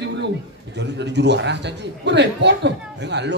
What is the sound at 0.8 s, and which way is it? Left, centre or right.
A man's voice, right.